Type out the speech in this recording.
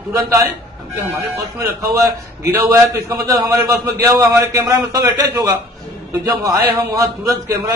तुरंत आए, हम हमारे बस में रखा हुआ है, गिरा हुआ है, तो इसका मतलब हमारे बस में गया हुआ, हमारे कैमरा में सब अटैच होगा। तो जब आए हम वहाँ तुरंत कैमरा।